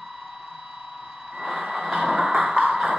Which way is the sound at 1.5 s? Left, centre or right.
Centre.